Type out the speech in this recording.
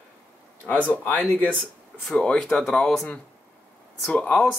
Also einiges für euch da draußen zur Auswahl.